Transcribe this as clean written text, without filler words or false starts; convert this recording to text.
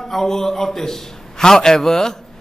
Hour outage. However,